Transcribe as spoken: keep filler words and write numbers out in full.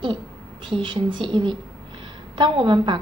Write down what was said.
一、提升记忆力。当我们把